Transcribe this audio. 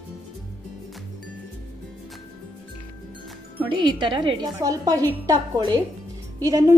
ನೋಡಿ, ಈ ಥರ ರೆಡಿ. ಸ್ವಲ್ಪ ಹಿಟ್ಟು ಹಾಕ್ಕೊಳ್ಳಿ. ಇದನ್ನು.